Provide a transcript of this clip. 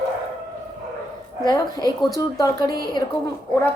যাই হোক, এই কচুর তরকারি এরকম ওরা।